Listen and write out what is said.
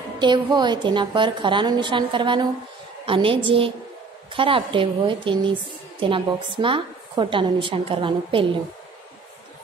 ટેવ હોય તેના પર ખરાનું નિશાન કરવાનું અને જે ખરાબ ટેવ હોય તેના બોક્સમાં ખોટાનું નિશાન કરવાનું. પહેલું.